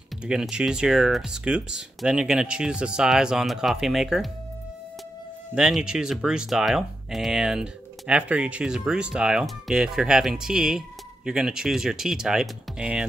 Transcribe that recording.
You're going to choose your scoops. Then you're going to choose the size on the coffee maker. Then you choose a brew style, and after you choose a brew style, if you're having tea, you're going to choose your tea type, and